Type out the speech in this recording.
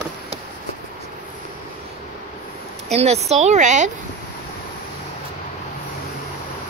In the Soul Red.